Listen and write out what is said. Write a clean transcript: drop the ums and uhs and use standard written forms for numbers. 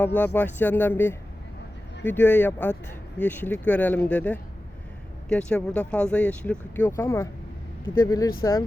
Abla bahçenden bir videoya yap at, yeşillik görelim dedi. Gerçi burada fazla yeşillik yok ama gidebilirsem.